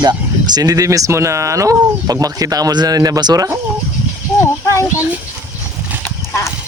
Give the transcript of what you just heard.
Sindi di mismo na ano, pag makikita mo na basura? Oo, kain kami.